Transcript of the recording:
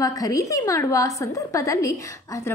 ಖರೀದಿ ಮಾಡುವ ಸಂದರ್ಭದಲ್ಲಿ ಅದರ.